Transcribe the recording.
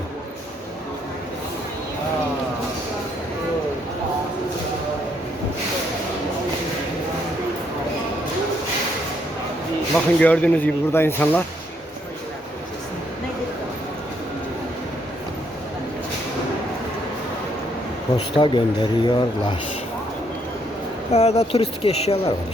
Bakın gördüğünüz gibi burada insanlar posta gönderiyorlar. Burada turistik eşyalar var.